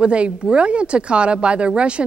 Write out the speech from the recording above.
With a brilliant toccata by the Russian